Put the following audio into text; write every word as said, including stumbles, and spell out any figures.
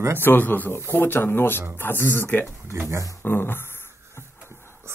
ね。そうそうそう。こうちゃんのパズ漬け。いいね。うん。